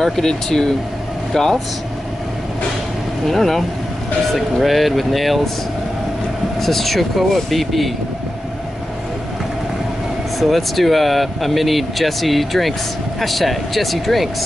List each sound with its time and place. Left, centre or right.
0.0 s speech: centre
3.3 s speech: centre
6.6 s speech: centre
10.4 s speech: centre